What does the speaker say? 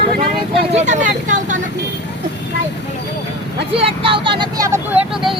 હજી તમે અટકાવતા નથી સાહેબ, હજી અટકાવતા નથી. આ બધું હેઠું બેહી.